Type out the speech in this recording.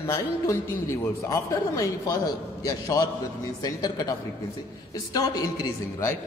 920 millivolts. After my first sharp, that means center cutoff frequency, it start increasing, right?